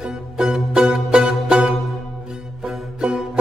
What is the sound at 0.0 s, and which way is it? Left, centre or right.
Music, centre.